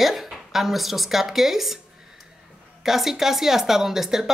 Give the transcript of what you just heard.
A nuestros cupcakes, casi casi hasta donde esté el